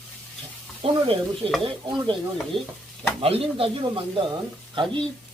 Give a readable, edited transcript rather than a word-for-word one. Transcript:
자, 오늘의 음식, 오늘의 요리, 자, 말린 가지로 만든 가지.